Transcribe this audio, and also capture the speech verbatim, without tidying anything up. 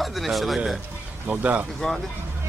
And shit like yeah. that. No doubt. You grinding?